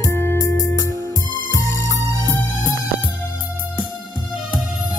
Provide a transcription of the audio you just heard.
(no speech)